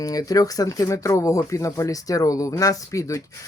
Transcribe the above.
3-сантиметрового пінополістиролу в нас підуть.